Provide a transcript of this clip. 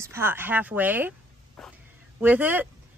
Pot halfway with it.